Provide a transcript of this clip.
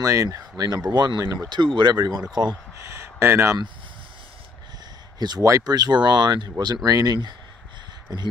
Lane, lane number 1, lane number 2, whatever you want to call it. And his wipers were on. It wasn't raining. And he